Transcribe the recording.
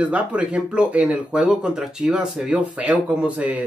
Va, por ejemplo, en el juego contra Chivas se vio feo cómo se